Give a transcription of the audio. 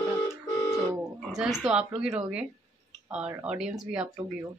तो जज तो आप लोग ही रहोगे और ऑडियंस भी आप लोग ही हो।